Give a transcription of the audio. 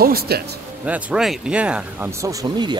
Post it. That's right, yeah, on social media.